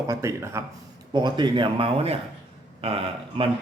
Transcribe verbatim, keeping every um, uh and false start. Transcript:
กตินะครับ ปกติเนี่ยเมาส์เนี่ย อ่ามัน